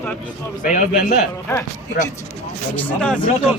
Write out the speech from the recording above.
Beyaz bende. İkisi de sizde.